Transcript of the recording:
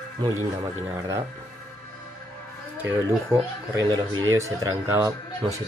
Muy linda máquina, ¿verdad? Quedó de lujo corriendo los videos, se trancaba, no se